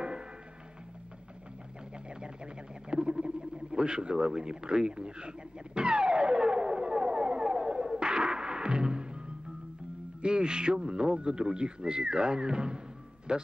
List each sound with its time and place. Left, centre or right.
2.0 s a sound: right
8.0 s music: right
10.2 s speech: right